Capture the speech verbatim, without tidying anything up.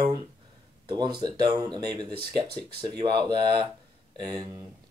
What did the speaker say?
The ones that don't are maybe the skeptics of you out there, and.